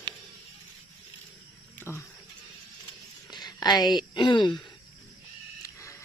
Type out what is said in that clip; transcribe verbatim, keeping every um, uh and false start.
Oh. Ay.